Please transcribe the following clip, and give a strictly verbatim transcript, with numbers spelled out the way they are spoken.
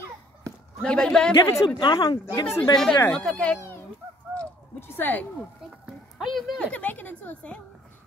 No, give it to, uh-huh. Give it to Baby J. Cupcake? What you say? How you been? You can make it into a sandwich.